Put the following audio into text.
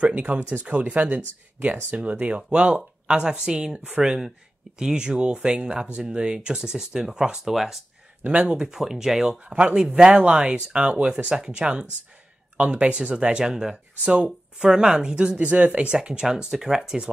Brittany Covington's co-defendants get a similar deal? Well, as I've seen from the usual thing that happens in the justice system across the West, the men will be put in jail. Apparently their lives aren't worth a second chance on the basis of their gender. So for a man, he doesn't deserve a second chance to correct his